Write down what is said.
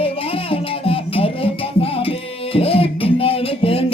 வாரானடா Karuppasamy. மின்னலுக்கு.